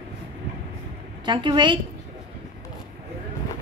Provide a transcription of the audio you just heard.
Chunky, wait.